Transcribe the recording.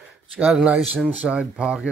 It's got a nice inside pocket.